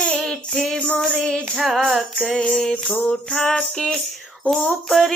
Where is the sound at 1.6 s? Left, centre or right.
Centre.